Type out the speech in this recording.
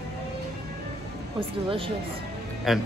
Was delicious. And